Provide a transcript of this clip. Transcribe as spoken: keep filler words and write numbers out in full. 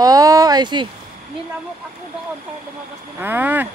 Oh, I see. Nilamok ako doon, kaya lumabas din ako. Ah.